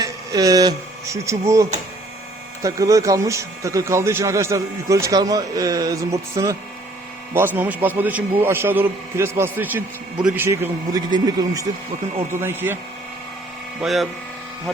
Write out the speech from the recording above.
Şu çubuğu takılı kalmış. Takılı kaldığı için arkadaşlar yukarı çıkarma zımbırtısını basmamış. Basmadığı için bu aşağı doğru pres bastığı için buradaki şeyi kırılmış. Buradaki demiri kırılmıştı. Bakın ortadan ikiye. Bayağı.